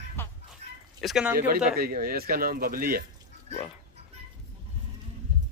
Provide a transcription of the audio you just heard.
इसका नाम क्या होता है? इसका नाम बबली है। वाह।